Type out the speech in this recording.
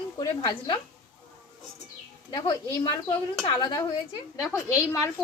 করে ভাজলাম। দেখো এই মালপোয়াগুলো কিন্তু আলাদা হয়েছে। দেখো এই মালপোয়া।